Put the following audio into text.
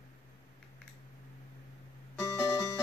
(no speech)